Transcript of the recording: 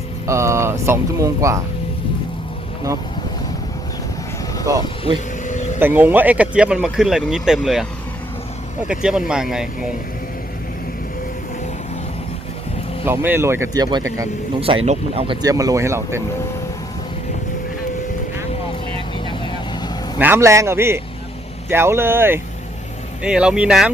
2 ชั่วโมงกว่า เนาะ ก็อุ้ยแต่งงว่าเอ๊ะกระเจี๊ยบมันมาขึ้นอะไรตรงนี้เต็มเลยอะ ว่ากระเจี๊ยบมันมาไงงง เราไม่ได้โรยกระเจี๊ยบไว้แต่กันสงสัยนกมันเอากระเจี๊ยบมาโรยให้เราเต็มเลย น้ำออกแรงดีจังเลยครับ น้ำแรงเหรอพี่ แจ๋วเลย นี่เรามีน้ำ